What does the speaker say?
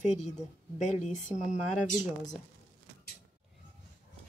Ferida. Belíssima, maravilhosa.